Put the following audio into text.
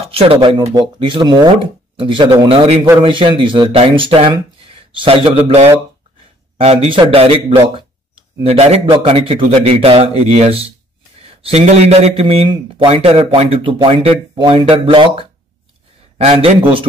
Structure of inode block. This is the mode, these are the owner information, these are the timestamp, size of the block, and these are direct block. The direct block connected to the data areas. Single indirect mean pointer are pointed to pointer block and then goes to.